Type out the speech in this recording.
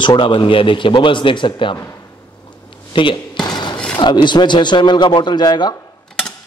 Soda बन गया है, देखिए बबल्स देख सकते हैं आप, ठीक है। अब इसमें 600 ml का बॉटल जाएगा।